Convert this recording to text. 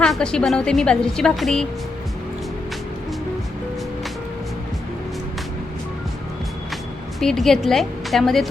कशी बनवते मी बाजरीची भाकरी. पीठ घेतलंय, त्यामध्ये.